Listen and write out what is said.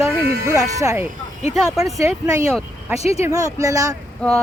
हे हिंदू राष्ट्र आहे, इथं आपण सेफ नाही आहोत, अशी जेव्हा आपल्याला.